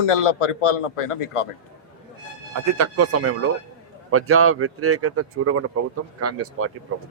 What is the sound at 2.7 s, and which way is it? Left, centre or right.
Speech, right.